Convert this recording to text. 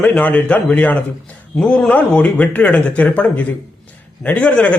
நாளில்தான் வெளியானது. 100 நாள் ஓடி வெற்றியடைந்த திரைப்படம் இது. நடிகர் திலக.